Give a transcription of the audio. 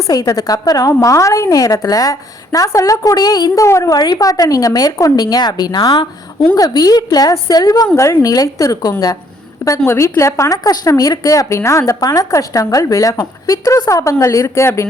செய்ததுக்கு அப்புறம் மாலை நேரத்தில் நான் சொல்லக்கூடிய இந்த ஒரு வழிபாட்டை நீங்கள் மேற்கொண்டீங்க அப்படின்னா உங்கள் வீட்டில் செல்வங்கள் நிலைத்து இருக்குங்க. இப்போ உங்கள் வீட்டில் பண கஷ்டம் இருக்குது அப்படின்னா அந்த பண கஷ்டங்கள் விலகும். பித்ரு சாபங்கள் இருக்குது அப்படின்னா